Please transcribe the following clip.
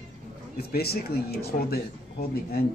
It's basically you hold the end.